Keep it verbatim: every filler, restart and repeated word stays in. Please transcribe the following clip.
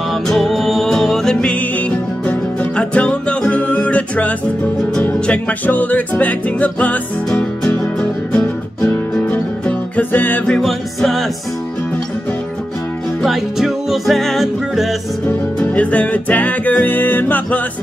More than me. I don't know who to trust. Check my shoulder, expecting the bus. 'Cause everyone's sus. Like Jules and Brutus. Is there a dagger in my bust?